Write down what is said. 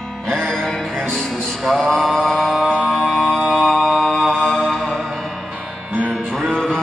And kiss the sky. They're driven.